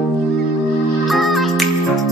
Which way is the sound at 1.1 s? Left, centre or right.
Centre.